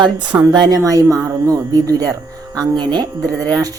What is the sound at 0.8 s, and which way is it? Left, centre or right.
Speech, right.